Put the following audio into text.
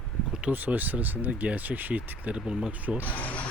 Kurtuluş Savaşı sırasında gerçek şehitlikleri bulmak zor.